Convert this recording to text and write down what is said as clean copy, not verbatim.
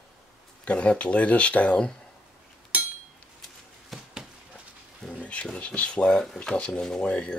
Going to have to lay this down. Make sure this is flat. There's nothing in the way here.